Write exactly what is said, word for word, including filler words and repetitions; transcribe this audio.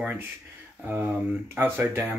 inch um, outside diameter.